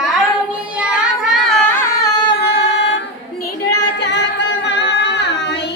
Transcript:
काढूनिया घाम निधळाच्या कमाई.